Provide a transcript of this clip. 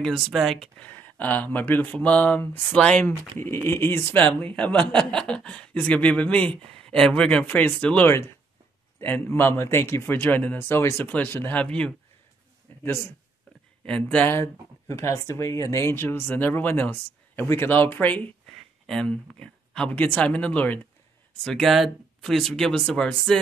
Us back. My beautiful mom, Slime, he's family. He's going to be with me, and we're going to praise the Lord. And Mama, thank you for joining us. Always a pleasure to have you. This and Dad, who passed away, and angels, and everyone else. And we could all pray and have a good time in the Lord. So God, please forgive us of our sins.